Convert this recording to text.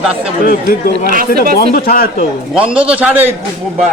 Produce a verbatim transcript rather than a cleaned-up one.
আসতে বলি। মানে সেটা গন্ধ ছাড়ায় তো। গন্ধ তো ছাড়ে।